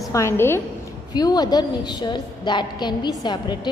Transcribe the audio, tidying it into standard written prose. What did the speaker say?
Find a few other mixtures that can be separated.